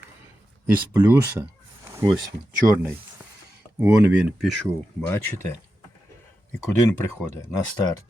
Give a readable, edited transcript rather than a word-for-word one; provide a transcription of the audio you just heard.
Із плюса, ось він, чорний. Вон він пішов, бачите? І куди він приходить? На старт.